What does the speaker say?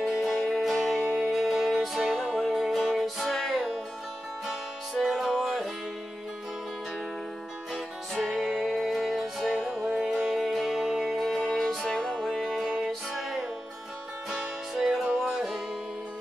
Sail away, sail, sail away. Sail, sail away, sail away, sail, sail away.